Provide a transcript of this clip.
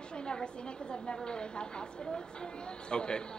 Actually never seen it because I've never really had hospital experience. So Okay.